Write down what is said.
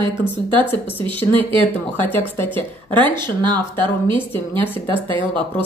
Мои консультации посвящены этому. Хотя, кстати, раньше на втором месте у меня всегда стоял вопрос.